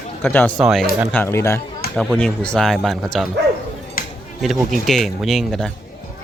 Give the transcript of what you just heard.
เขาเจ้าซอยกันคักอีหลีได๋ ทั้งผู้หญิงผู้ชายบ้านเขาเจ้าน่ะ มีแต่ผู้เก่งๆ ผู้หญิงก็ได้